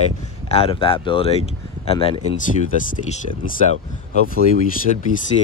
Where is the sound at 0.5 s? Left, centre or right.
Centre.